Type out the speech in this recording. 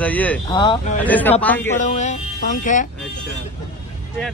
ये हाँ, अच्छा, इसका पंख पड़े हुए हैं, पंख है। अच्छा।